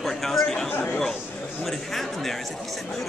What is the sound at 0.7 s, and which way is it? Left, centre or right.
Chatter, left.